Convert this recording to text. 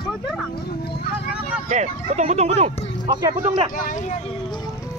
Okey, putung, putung, putung. Okey, putung dah.